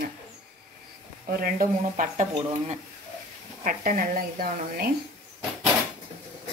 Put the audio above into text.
ஒரு 2-3 பட்டை போடுவாங்க. பட்டை நல்லா இதானோடனே.